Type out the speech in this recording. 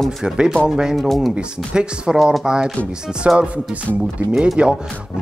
Für Webanwendungen, ein bisschen Textverarbeitung, ein bisschen Surfen, ein bisschen Multimedia. Und